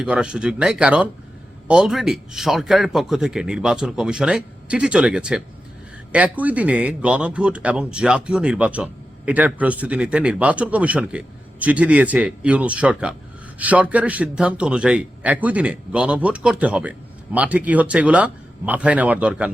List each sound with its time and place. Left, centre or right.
0.0 s speech: centre